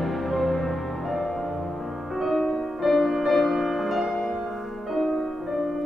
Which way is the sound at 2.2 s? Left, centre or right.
Centre.